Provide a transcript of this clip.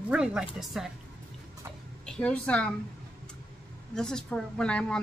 Really like this set. Here's this is for when I'm on